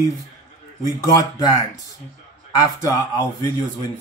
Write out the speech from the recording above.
We got banned after our videos went